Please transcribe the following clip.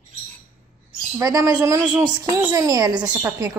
Vai dar mais ou menos uns 15 ml essa papinha que eu